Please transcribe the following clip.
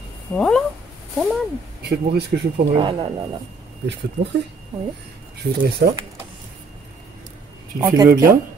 Voilà, pas mal. Je vais te montrer ce que je veux pour Noël. Ah là là là. Mais je peux te montrer. Oui. Je voudrais ça. Tu le filmes bien?